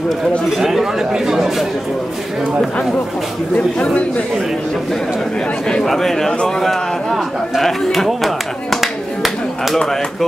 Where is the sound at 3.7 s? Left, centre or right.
Left.